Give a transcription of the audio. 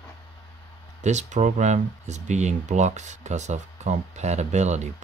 This program is being blocked because of compatibility.